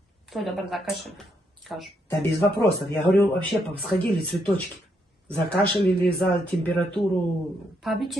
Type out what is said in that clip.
To je dobar za kašalj, kažu. Да без вопросов. Я говорю, вообще сходили цветочки. За кашель или за температуру. Pa bit će.